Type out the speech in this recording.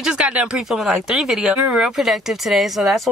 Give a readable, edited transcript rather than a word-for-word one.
We just got done pre-filming like 3 videos. We were real productive today, so that's what